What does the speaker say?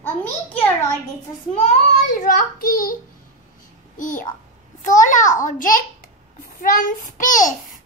A meteoroid is a small rocky solar object from space.